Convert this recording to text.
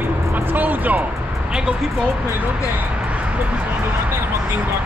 I told y'all, I ain't gonna keep on playing no game. We gonna keep on doing our thing. I'm about to get my